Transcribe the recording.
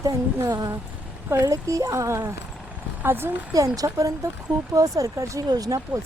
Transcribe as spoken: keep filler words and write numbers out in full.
त्यां कळलं की अजून त्यांच्यापर्यंत खूप सरकारची योजना पोच.